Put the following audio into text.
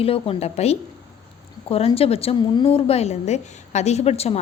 Kilo கொண்ட by குறைஞ்சபட்சம் 300 ரூபாயிலேருந்து அதிகபட்சமாக.